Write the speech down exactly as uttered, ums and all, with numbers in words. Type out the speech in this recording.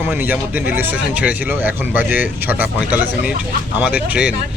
সময় Nizamuddin rail station ছেড়েছিল, এখন বাজে ছটা পঁয়তাল্লিশ মিনিট। আমাদের ট্রেন।